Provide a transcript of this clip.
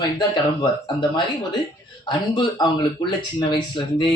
தான் கிளம்புவார். அந்த மாதிரி ஒரு அன்பு அவங்களுக்குள்ள சின்ன வயசுலேருந்தே.